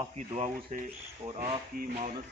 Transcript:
आपकी दुआओं से और आपकी मुआवनत।